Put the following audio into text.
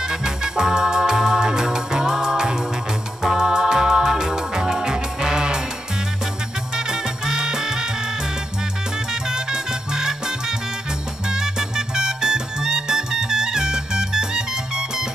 Баю, баю, баю, бай.